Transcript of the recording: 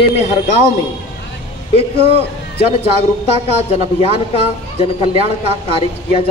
में हर गांव में एक जन जागरूकता का, जन अभियान का, जन कल्याण का कार्य किया।